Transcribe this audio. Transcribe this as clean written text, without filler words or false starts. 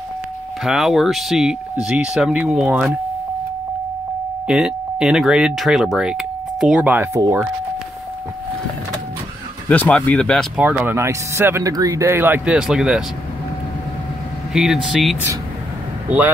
Power seat Z71 integrated trailer brake, 4x4. This might be the best part on a nice 7-degree day like this. Look at this. Heated seats, leather.